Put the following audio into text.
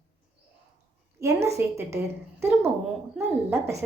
எண்ணெய் சேர்த்துட்டு திரும்பவும் நல்லா.